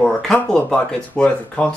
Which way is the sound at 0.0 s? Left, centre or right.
Centre.